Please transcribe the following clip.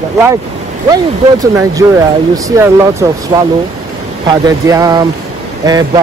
Like when you go to Nigeria, you see a lot of swallow, pounded yam, eba.